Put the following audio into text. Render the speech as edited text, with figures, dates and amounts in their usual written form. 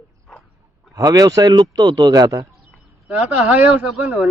हा व्यवसाय लुप्त होतो का आता? तर आता हा व्यवसाय बंद होणार.